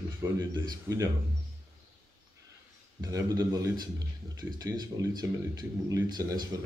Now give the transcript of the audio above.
Gospodnju i da ispunjavamo. Da ne budemo licemeri. Znači, čim smo licemeri, čim u lice ne smemo.